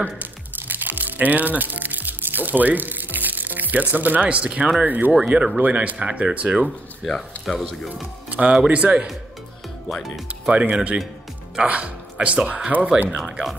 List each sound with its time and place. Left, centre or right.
0.0 s music: right
5.2 s speech: centre
5.6 s speech: right
7.4 s speech: centre
7.9 s speech: right
9.8 s speech: centre
10.5 s speech: right